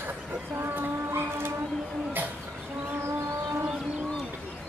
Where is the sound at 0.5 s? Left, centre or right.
Right.